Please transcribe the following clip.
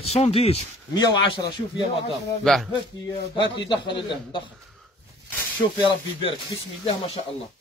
110. 110. شوف يا مدام. باه. هات لي، دخل الله دخل. شوف يا ربي يبارك، بسم الله ما شاء الله.